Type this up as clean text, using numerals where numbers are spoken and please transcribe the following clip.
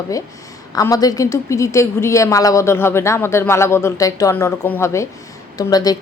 আমাদের কিন্তু পিঁড়িতে ঘুরিয়ে মালা বদল হবে না, আমাদের মালা বদলটা একটু অন্যরকম হবে। তোমরা।